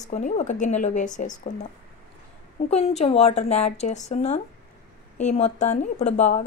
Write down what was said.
ఒక గిన్నెలో వేసేసుకుందాం. ఇంకొంచెం వాటర్ని యాడ్ చేస్తున్నాను. ఈ మొత్తాన్ని ఇప్పుడు బాగా.